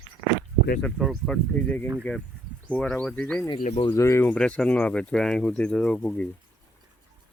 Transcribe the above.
Pressure થોડુંક cut થઈ જાય, કેમ કે ફુવારા વધી જાય ને એટલે બહુ જોઈએ એવું પ્રેશર ન આપે, તો અહીં સુધી તો પૂગી જાય.